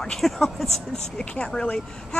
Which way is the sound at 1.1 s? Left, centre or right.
Centre.